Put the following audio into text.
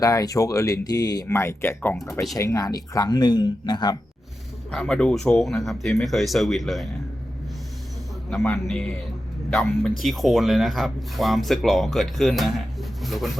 ได้โช้ค Öhlins ที่ใหม่แกะกล่องกลับไปใช้งานอีกครั้งหนึ่งนะครับ พามาดูโช้คนะครับที่ไม่เคย service เลยนะ น้ำมันนี่ดำเป็นขี้โคลนเลยนะครับ ความสึกหรอเกิดขึ้นนะฮะรู้เพื่